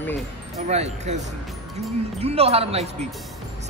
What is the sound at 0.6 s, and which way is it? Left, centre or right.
Speech, centre.